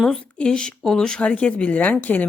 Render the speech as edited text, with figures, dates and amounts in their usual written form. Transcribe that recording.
İş, oluş, hareket bildiren kelime.